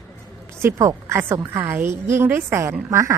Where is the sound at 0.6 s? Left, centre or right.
Right.